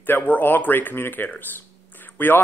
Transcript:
That we're all great communicators. We all